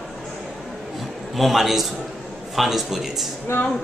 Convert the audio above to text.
More money to fund this project. Now,